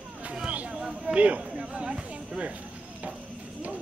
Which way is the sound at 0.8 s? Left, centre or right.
Right.